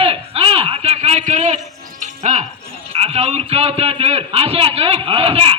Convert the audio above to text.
हा. आता काय करत? हा. आता उरकावता तर. अशा का? हा. कसा?